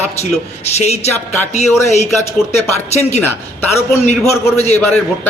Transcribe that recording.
ছিল, সেই চাপ কাটিয়ে ওরা এই কাজ করতে পারছেন কিনা তার উপর নির্ভর করবে যে এবারের ভোটটা।